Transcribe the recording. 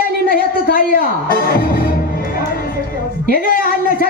ನಿನ್ನ ಹೆತ್ತ ತಾಯಿಯ ಎದೆ ಹಾಲಿನ.